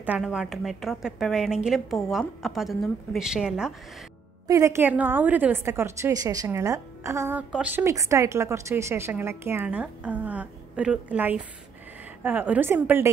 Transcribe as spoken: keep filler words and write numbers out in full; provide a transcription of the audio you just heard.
അടുത്താണ് water metro. അപ്പോൾ എപ്പോൾ വേണമെങ്കിലും പോവാം. അപ്പോൾ അതൊന്നും വിഷയമല്ല. അപ്പോൾ ഇതൊക്കെയായിരുന്നു ആ ഒരു ദിവസത്തെ കുറച്ച് വിശേഷങ്ങൾ. കുറച്ച് മിക്സ്ഡ് ആയിട്ടുള്ള കുറച്ച് വിശേഷങ്ങളൊക്കെയാണ്. ഒരു ലൈഫ്, ഒരു സിമ്പിൾ ഡേ.